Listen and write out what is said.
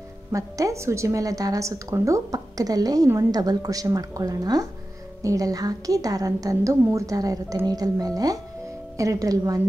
ಮತ್ತು ಸೂಜಿ ಮೇಲೆ ದಾರ ಸುತ್ತಕೊಂಡು ಪಕ್ಕದಲ್ಲೇ ಇನ್ನೊಂದು ಡಬಲ್ ಕ್ರೋಶೆ ಮಾಡ್ಕೊಳ್ಳೋಣ. ನೀಡಲ್ ಹಾಕಿ ದಾರ ಅಂತಂದು 3 ದಾರ ಇರುತ್ತೆ ನೀಡಲ್ ಮೇಲೆ, ಎರಡರಲ್ಲಿ ಒಂದು.